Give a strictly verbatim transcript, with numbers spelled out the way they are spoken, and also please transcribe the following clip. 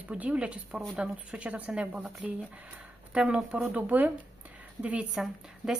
Будівля чи споруда, ну, швидше за все, не в Балаклії. В темну пору доби, дивіться, десь.